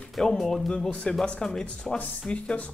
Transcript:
É o modo onde você basicamente só assiste as